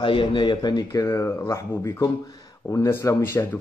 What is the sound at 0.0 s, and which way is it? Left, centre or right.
Speech, left.